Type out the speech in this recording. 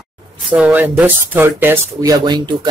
So in this third test, we are going to